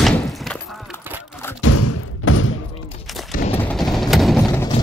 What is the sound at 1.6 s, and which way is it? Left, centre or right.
Thump, left.